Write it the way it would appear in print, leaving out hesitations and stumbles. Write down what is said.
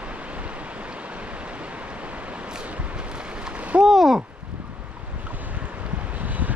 Oh!